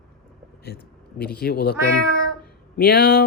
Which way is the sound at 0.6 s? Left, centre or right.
Left.